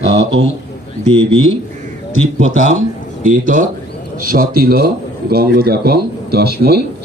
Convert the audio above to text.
ওম দেবী তৃপ্যতাম এতৎ সতিল গঙ্গোদকং তস্মৈ।